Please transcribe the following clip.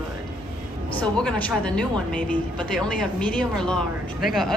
So we're gonna try the new one maybe, but they only have medium or large. They got